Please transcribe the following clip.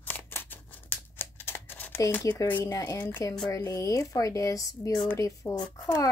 Thank you, Karina and Kimberly, for this beautiful card.